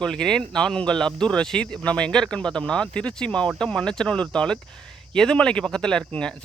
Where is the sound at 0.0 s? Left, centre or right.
Centre.